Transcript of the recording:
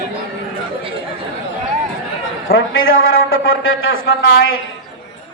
9వ round పూర్తి చేసుకున్నాయి.